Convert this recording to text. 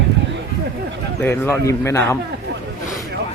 เดินเลาะริมแม่น้ำ